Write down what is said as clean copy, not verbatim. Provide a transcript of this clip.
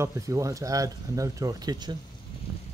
Up if you wanted to add an outdoor kitchen.